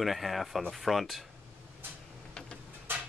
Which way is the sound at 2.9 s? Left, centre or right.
Right.